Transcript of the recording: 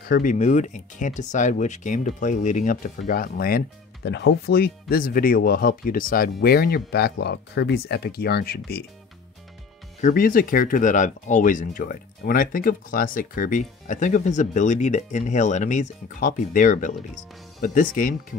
Kirby mood and can't decide which game to play leading up to Forgotten Land, then hopefully this video will help you decide where in your backlog Kirby's Epic Yarn should be. Kirby is a character that I've always enjoyed, and when I think of classic Kirby, I think of his ability to inhale enemies and copy their abilities, but this game